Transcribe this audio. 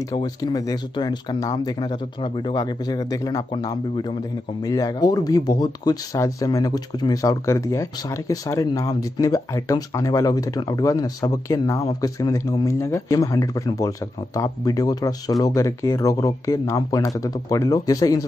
वो स्क्रीन में देख सकते हो एंड उसका नाम देखना चाहते हो तो थोड़ा वीडियो को आगे पीछे देख लेना, आपको नाम भी वीडियो में देखने को मिल जाएगा। और भी बहुत कुछ शायद से मैंने कुछ कुछ मिस आउट कर दिया है। सारे के सारे नाम जितने भी आइटम्स आने वाले अभी 31 अपडेट बाद ना, सबके नाम आपके स्क्रीन में देखने को मिल जाएगा, ये मैं 100% बोल सकता हूँ। तो आप वीडियो को थोड़ा स्लो करके रोक रोक के नाम पढ़ना चाहते हो तो पढ़ लो। जैसे इन।